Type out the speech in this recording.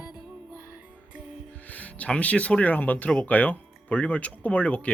잠시 소리를 한번 들어볼까요? 볼륨을 조금 올려볼게요.